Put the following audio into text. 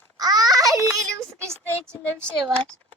Ay, elim sıkıştı, içinde bir şey var.